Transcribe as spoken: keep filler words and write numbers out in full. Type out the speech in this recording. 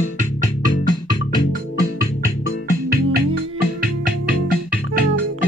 Meow. Come.